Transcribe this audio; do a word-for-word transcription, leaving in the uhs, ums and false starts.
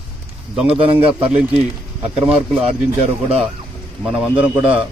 దొంగతనంగా తరలించి అక్రమార్కులు ఆర్జించారో కూడా మనమందరం కూడా.